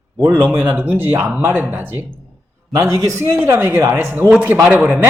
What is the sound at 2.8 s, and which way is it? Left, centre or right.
Speech, right.